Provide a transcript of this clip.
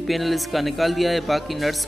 Panel इसका निकाल दिया है, बाकी नट्स।